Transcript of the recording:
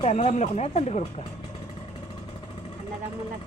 అన్నదమ్ములకు తండ్రి కొడుకు? అన్నదమ్ములకు.